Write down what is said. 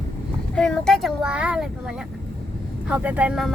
ทำไมมันใกล้จังวะอะไรประมาณเนี้ย พอไปไปมา